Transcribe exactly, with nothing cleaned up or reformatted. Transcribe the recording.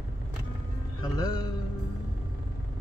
Hello.